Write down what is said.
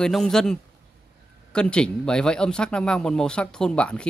Người nông dân cân chỉnh, bởi vậy âm sắc nó mang một màu sắc thôn bản khi.